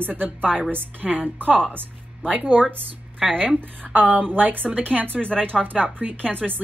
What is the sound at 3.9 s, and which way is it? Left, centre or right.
A woman's voice, right.